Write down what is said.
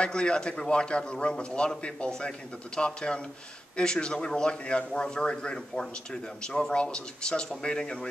Frankly, I think we walked out of the room with a lot of people thinking that the top 10 issues that we were looking at were of very great importance to them. So overall, it was a successful meeting, and we